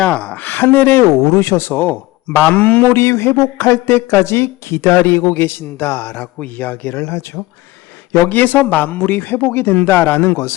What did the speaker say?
하늘에 오르셔서 만물이 회복할 때까지 기다리고 계신다라고 이야기를 하죠. 여기에서 만물이 회복이 된다라는 것은